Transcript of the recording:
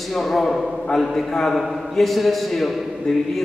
Ese horror al pecado y ese deseo de vivir.